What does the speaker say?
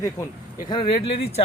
দেখুন, এখানে red lady.